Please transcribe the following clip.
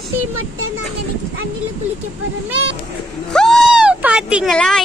மட்டும் நாங்க இன்னைக்கு தண்ணியில குளிக்க போறோமே. பாத்தீங்களா?